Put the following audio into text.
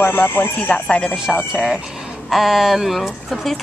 Warm up once he's outside of the shelter. So please.